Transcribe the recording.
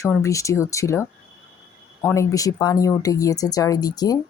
বৃষ্টি হচ্ছিল, অনেক বেশি পানি উঠে গিয়েছে চারিদিকে।